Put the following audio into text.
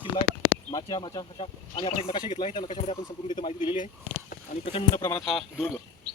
किल्ला आहे, माच्या माच्या अशा. आणि आपण एक नकाशा घेतला आहे, त्या नकाशामध्ये आपण संपूर्ण तिथे माहिती दिलेली आहे. आणि प्रचंड प्रमाणात हा दुर्ग.